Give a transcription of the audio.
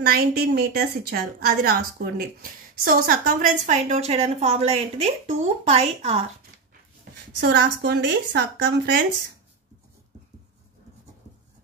19 metres ఇచ్చారు, అది రాసుకోండి. So circumference find out చేయడానికి ఫార్ములా ఏంటిది? 2 pi r. So రాసుకోండి సర్కంఫరెన్స్.